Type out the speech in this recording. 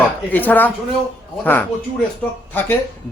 এছাড়া পিছনেও আমাদের প্রচুর স্টক থাকে।